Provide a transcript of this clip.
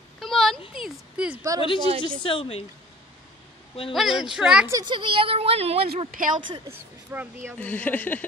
Come on, these butterflies. What did you just tell me? When we One is attracted to the other one, and one's repelled from the other one.